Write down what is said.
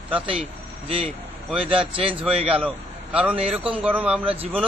তাতেই যে weather change হয়ে গেল, কারণ এরকম গরম আমরা জীবনে।